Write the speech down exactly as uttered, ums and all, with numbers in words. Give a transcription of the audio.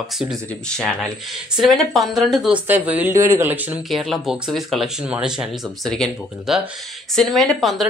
Channel. സിനിമേന്റെ പന്ത്രണ്ട് ദിവസത്തെ world wide കളക്ഷനും കേരള ബോക്സ് ഓഫീസ് കളക്ഷനുമാണ് ചാനൽ സംസാരിക്കാൻ പോകുന്നത്. സിനിമേന്റെ പന്ത്രണ്ട്.